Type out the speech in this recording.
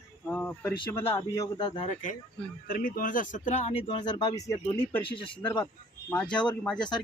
परीक्षेमधला अभियोगधारक आहे. तर मी 2017 आणि 2022 या दोन्ही परीक्षेच्या संदर्भात माझ्यावर माझ्यासारखे.